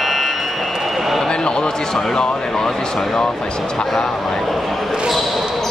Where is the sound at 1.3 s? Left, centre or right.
Left.